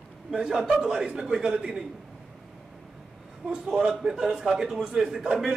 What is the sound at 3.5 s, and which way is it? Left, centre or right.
A man's voice, centre.